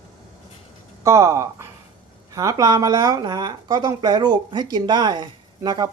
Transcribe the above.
ก็ หาปลามาแล้วนะฮะก็ต้องแปรรูปให้กินได้นะครับ